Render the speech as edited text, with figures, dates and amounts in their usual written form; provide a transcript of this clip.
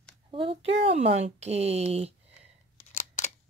A little girl monkey.